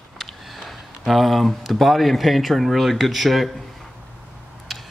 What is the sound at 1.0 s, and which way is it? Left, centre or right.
Speech, centre.